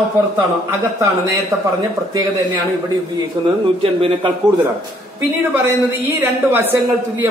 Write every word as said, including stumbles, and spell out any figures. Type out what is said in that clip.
പുറത്താണോ? അകത്താണ്. നേരത്തെ പറഞ്ഞ പ്രത്യേകത തന്നെയാണ് ഇവിടെ ഉപയോഗിക്കുന്നത്. നൂറ്റി എൺപതിനേക്കാൾ കൂടുതലാണ്. പിന്നീട് പറയുന്നത് ഈ രണ്ട് വശങ്ങൾ തുല്യ.